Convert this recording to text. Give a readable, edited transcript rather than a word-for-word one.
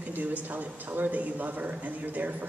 Can do is tell her that you love her and you're there for